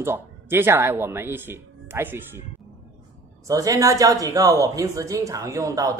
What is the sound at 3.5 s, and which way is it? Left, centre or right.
Speech, centre.